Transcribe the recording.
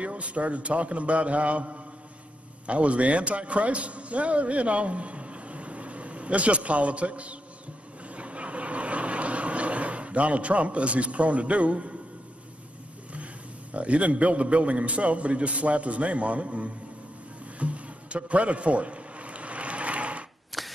Started talking about how I was the Antichrist. Yeah, it's just politics. Donald Trump, as he's prone to do, he didn't build the building himself, but he just slapped his name on it and took credit for it.